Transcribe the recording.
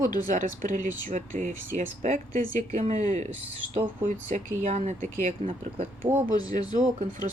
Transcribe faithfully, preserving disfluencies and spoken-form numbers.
Буду зараз перелічувати всі аспекти, з якими зіштовхуються кияни, такі як, наприклад, побут, зв'язок, інфраструктура.